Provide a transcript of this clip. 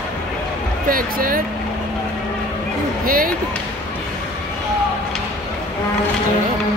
Fix it. You pig. I don't know.